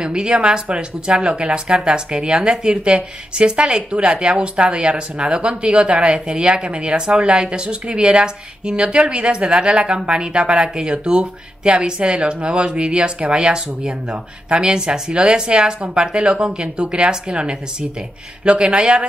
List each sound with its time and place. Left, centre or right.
0.0 s speech: right